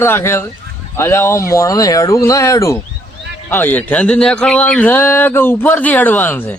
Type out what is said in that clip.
રાખે છે. અલ્યા, આમ મોણને હેડું કે ના હેડું? આ હેઠેથી નીકળવાનું છે કે ઉપરથી હેડવાનું છે?